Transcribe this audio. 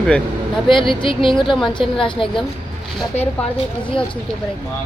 నా పేరు రిత్విక్, నేను కూడా మంచిగానే రాసిన ఎగ్జామ్. నా పేరు పార్థు, ఈజీగా వచ్చింది పేపర్ అయితే.